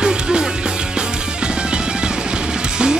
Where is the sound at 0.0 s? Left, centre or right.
Right.